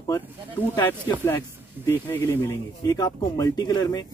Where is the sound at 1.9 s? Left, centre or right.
Centre.